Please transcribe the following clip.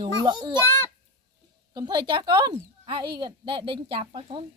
លក់អឿកុំធ្វើចាស់កូនអាអ៊ីដេញចាប់កូន។